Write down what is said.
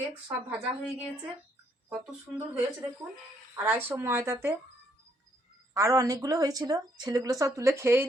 Cake সব ভাজা হয়ে গিয়েছে, কত সুন্দর হয়েছে দেখুন। 250 ময়দাতে আরো অনেকগুলো হয়েছিল, ছেলেগুলো সব তুলে খেয়ে।